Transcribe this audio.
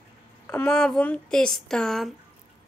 Ama vom testa.